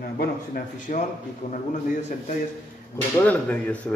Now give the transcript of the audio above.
Bueno, sin afición y con algunas medidas sanitarias. Con todas las medidas.